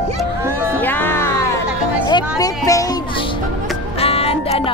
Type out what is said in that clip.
Yan. FB page and ano.